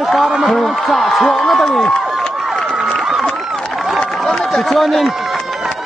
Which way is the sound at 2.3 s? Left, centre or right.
Centre.